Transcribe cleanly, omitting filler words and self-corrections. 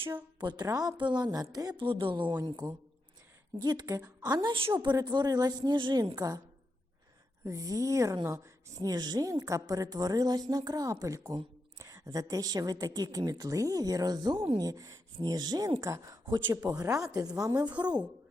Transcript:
Що потрапила на теплу долоньку. Дітки, а на що перетворилась сніжинка? Вірно, сніжинка перетворилась на крапельку. За те, що ви такі кмітливі, розумні, сніжинка хоче пограти з вами в гру.